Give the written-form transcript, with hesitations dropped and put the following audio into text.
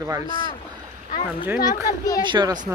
Там Демик. Еще раз.